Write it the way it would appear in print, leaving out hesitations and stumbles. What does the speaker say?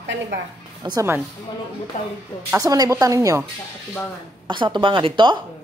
Kani ba? Unsa man? Amo ni ibutang dito. Asa man na ibutang ninyo? Sa atubangan. Asa atubangan dito?